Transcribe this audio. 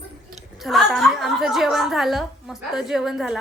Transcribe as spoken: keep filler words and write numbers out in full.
चला, आता आम्ही आमचं जेवण झालं, मस्त जेवण झालं.